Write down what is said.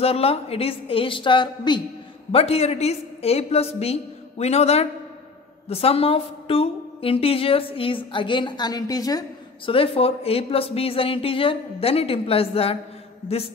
Law, it is A star B, but here it is A plus B. We know that the sum of two integers is again an integer. So therefore A plus B is an integer. Then it implies that this